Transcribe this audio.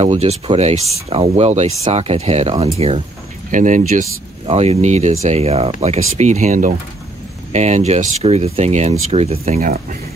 I will just put I'll weld a socket head on here, and then just all you need is a like a speed handle, and just screw the thing in, screw the thing up.